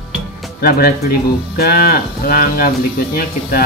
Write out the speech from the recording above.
Setelah berhasil dibuka, langkah berikutnya kita